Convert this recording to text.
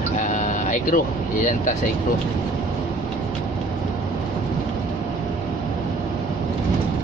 Air keruh, dia hantar air keruh.